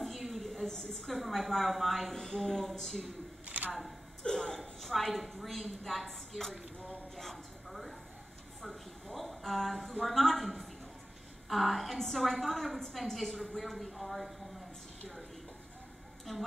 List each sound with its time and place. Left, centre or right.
0.0 s a sound: centre
1.0 s a woman's voice: centre
2.1 s a woman's voice: centre
3.4 s a sound: right
4.2 s speech: left
4.8 s a woman's voice: centre
8.6 s a sound: centre
10.0 s a woman's voice: centre
16.3 s a woman's voice: centre